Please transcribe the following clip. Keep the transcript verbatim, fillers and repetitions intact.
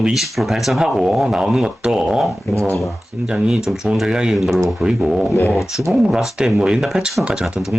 이십 퍼센트 달성하고 나오는 것도 뭐 그렇죠. 굉장히 좀 좋은 전략인 걸로 보이고 네. 뭐 주봉으로 봤을 때 뭐 옛날 팔천 원까지 갔던 종목.